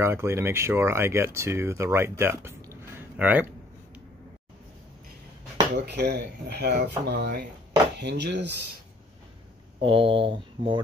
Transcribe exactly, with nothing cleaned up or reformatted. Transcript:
Periodically to make sure I get to the right depth. All right. Okay, I have my hinges all mortared.